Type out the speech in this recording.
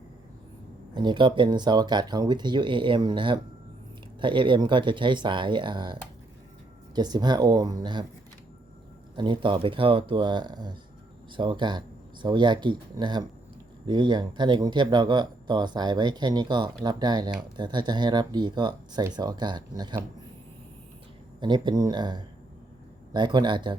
อันนี้ก็เป็นเสาอากาศของวิทยุ AM นะครับ ถ้า FM ก็จะใช้สาย75 โอห์มนะครับ อันนี้ต่อไปเข้าตัวเสาอากาศเสายากินะครับ หรืออย่างถ้าในกรุงเทพเราก็ต่อสายไว้แค่นี้ก็รับได้แล้ว แต่ถ้าจะให้รับดีก็ใส่เสาอากาศนะครับ อันนี้เป็นหลายคนอาจจะ